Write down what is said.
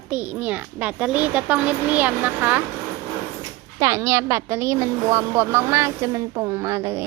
ติเนี่ยแบตเตอรี่จะต้องเรียบๆนะคะ แต่เนี่ยแบตเตอรี่มันบวมบวมมากๆจนมันโป่งมาเลย